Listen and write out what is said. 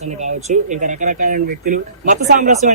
కావచ్చు, ఇంకా రకరకాలైన వ్యక్తులు మత సామరస్యం.